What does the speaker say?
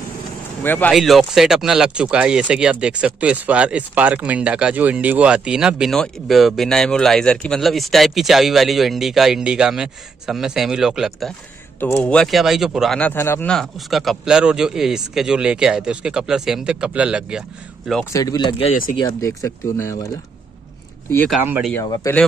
मेरे भाई lock set अपना लग चुका है, जैसे कि आप देख सकते हो स्पार्क मिंडा का जो इंडिगो आती है ना बिना एमोलाइजर की, मतलब इस टाइप की चाबी वाली जो इंडिका में सब में सेमी लॉक लगता है। तो वो हुआ क्या भाई, जो पुराना था ना अपना, उसका कपलर और जो इसके जो लेके आए थे उसके कपलर सेम थे, कपलर लग गया, लॉक सेट भी लग गया, जैसे कि आप देख सकते हो नया वाला। तो ये काम बढ़िया होगा। पहले।